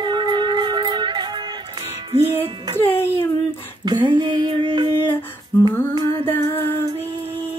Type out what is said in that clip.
എത്രയും ദയയുള്ള മാതാവേ.